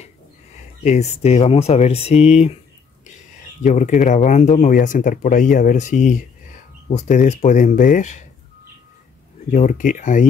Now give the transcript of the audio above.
Vamos a ver si, yo creo que grabando me voy a sentar por ahí a ver si ustedes pueden ver. Yo creo que ahí.